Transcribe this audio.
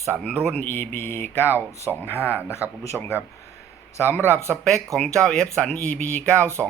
สันรุ่น EB 925 นะครับคุณผู้ชมครับ สำหรับสเปคของเจ้า Epson EB